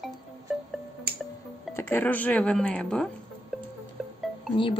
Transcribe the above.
Таке рожеве небо, ніби.